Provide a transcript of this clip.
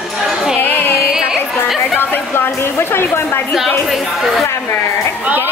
Hey, Dollface Glamour, Dollface Blondie. Which one you going by these days? Glamour. Get